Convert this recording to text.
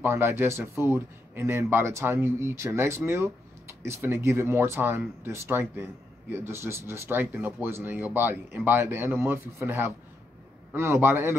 On digesting food, and then by the time you eat your next meal, it's finna give it more time to strengthen, just to strengthen the poison in your body. And by the end of the month, you finna have, I don't know, by the end